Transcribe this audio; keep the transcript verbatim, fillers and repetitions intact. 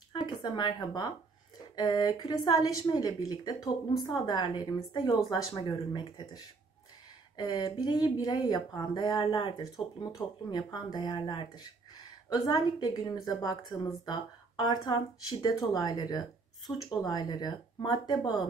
Herkese merhaba. Ee, küreselleşme ile birlikte toplumsal değerlerimizde yozlaşma görülmektedir. Ee, bireyi birey yapan değerlerdir, toplumu toplum yapan değerlerdir. Özellikle günümüze baktığımızda artan şiddet olayları, suç olayları, madde bağımlılığı,